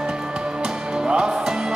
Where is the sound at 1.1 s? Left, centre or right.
Right.